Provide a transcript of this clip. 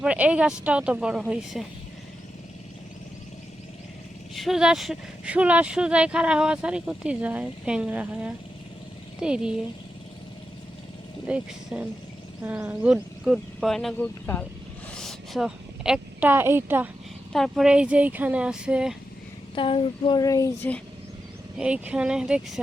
তারপর এই গাছটাও তো বড় হয়েছে। সোজা শুলা সোজাই খাড়া হওয়া সারি কোথায় যায় ফেংরা হয়া তেরিয়ে দেখছেন। হ্যাঁ, good good boy না good girl. So একটা এইটা, তারপরে এই যে এইখানে আছে, তারপরে এই যে এইখানে দেখছেন।